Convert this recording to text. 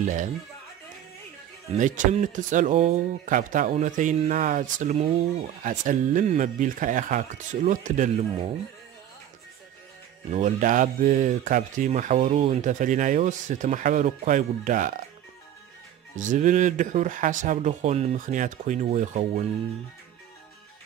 መቸም ንትጸልኦ ካብታ እውነተይና ጽልሙ ኣጸልም መቢልካ ኢኻ ክትስእሎ እትደሊ እሞ፣ ንወልደኣብ ካብቲ ማሕበሩ እንተፈሊናዮስ እቲ ማሕበር እኳ ይጉዳእ ዝብል ድሑር ሓሳብ ዶኾን ምኽንያት ኮይንዎ ይኸውን?